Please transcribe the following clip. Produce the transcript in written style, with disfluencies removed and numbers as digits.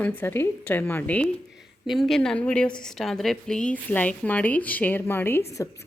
ಒಂದ್ಸರಿ ಟ್ರೈ ಮಾಡಿ. ನಿಮಗೆ ನನ್ನ ವಿಡಿಯೋಸ್ ಇಷ್ಟ ಆದರೆ ಪ್ಲೀಸ್ ಲೈಕ್ ಮಾಡಿ, ಶೇರ್ ಮಾಡಿ, ಸಬ್ಸ್ಕ್ರೈಬ್.